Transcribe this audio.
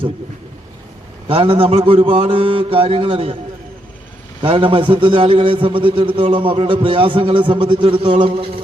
കാരണം നമ്മൾക്ക് ഒരുപാട് കാര്യങ്ങളറിയാം. കാരണം മത്സ്യത്തൊഴിലാളികളെ സംബന്ധിച്ചിടത്തോളം, അവരുടെ പ്രയാസങ്ങളെ സംബന്ധിച്ചിടത്തോളം.